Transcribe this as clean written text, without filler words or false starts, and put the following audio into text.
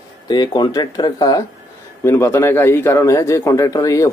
तो ये कॉन्ट्रैक्टर का मैंने बताने का यही कारण है जो कॉन्ट्रैक्टर ये।